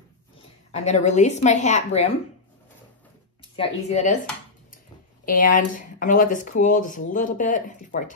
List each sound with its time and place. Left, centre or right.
0.7 s speech: left
3.5 s speech: left
5.2 s speech: left